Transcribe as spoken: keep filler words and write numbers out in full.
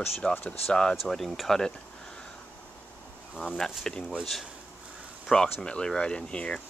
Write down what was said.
Pushed it off to the side so I didn't cut it. Um, that fitting was approximately right in here.